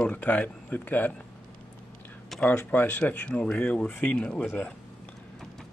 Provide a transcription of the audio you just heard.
Prototype. We've got power supply section over here. We're feeding it with a